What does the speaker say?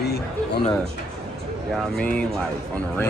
On the, you know what I mean? Like on the